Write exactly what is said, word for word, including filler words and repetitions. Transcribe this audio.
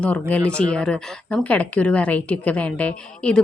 ഉറങ്ങുകയല്ലേ ചെയ്യാറ്. നമുക്ക് ഇടയ്ക്കൊരു വെറൈറ്റി ഒക്കെ വേണ്ടേ? ഇത്.